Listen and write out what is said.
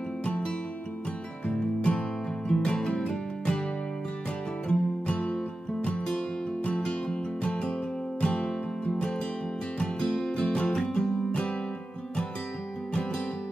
(no speech)